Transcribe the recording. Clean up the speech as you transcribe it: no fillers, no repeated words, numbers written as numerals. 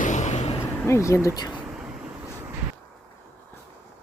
І їдуть.